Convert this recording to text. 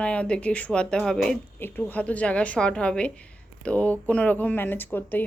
ওদেরকে শোয়াতে হবে, একটু হয়তো জায়গা শর্ট হবে, তো কোনো রকম ম্যানেজ করতেই।